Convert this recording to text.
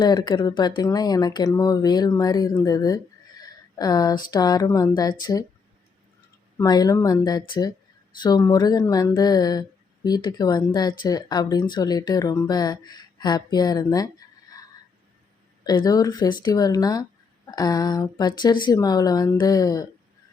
இருக்கிறது பார்த்திங்கன்னா எனக்கு என்னமோ வேல் மாதிரி இருந்தது. ஸ்டாரும் வந்தாச்சு, மயிலும் வந்தாச்சு. ஸோ முருகன் வந்து வீட்டுக்கு வந்தாச்சு அப்படின்னு சொல்லிட்டு ரொம்ப ஹாப்பியாக இருந்தேன். ஏதோ ஒரு ஃபெஸ்டிவல்னால் பச்சரிசி மாவில் வந்து.